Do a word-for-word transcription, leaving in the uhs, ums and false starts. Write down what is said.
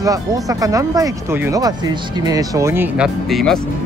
は大阪難波駅というのが正式名称になっています。